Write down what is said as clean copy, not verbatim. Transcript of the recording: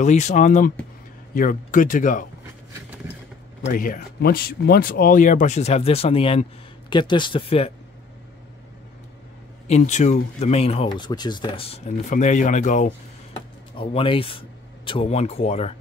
Release on them, you're good to go. Right here. Once all the airbrushes have this on the end, get this to fit into the main hose, which is this. And from there you're going to go a 1/8 to a 1/4.